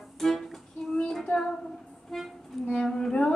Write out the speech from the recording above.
君と眠ろ。